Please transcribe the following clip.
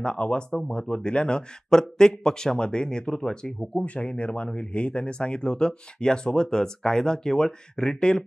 अवास्तव महत्त्व दिल्यानं प्रत्येक पक्षामध्ये नेतृत्वाची हुकुमशाही निर्माण होईल, हेही त्यांनी सांगितलं होतं. यासोबतच कायदा केवळ रिटेल